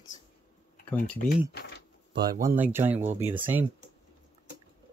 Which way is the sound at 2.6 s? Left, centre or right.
Centre.